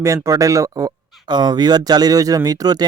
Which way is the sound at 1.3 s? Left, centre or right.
Right.